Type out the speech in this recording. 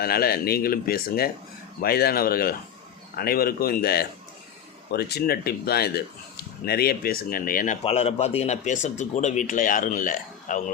அதனால் நீங்களும் பேசுங்க. வயதானவர்கள் அனைவருக்கும் இந்த ஒரு சின்ன டிப் தான் இது. நிறைய பேசுங்கன்னு. ஏன்னா பலரை பார்த்தீங்கன்னா பேசுகிறதுக்கு கூட வீட்டில் யாரும் இல்லை. அவங்க.